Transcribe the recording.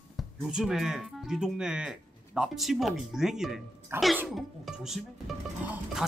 요즘에 우리 동네에 납치범이 유행이래. 납치범? 조심해. 다.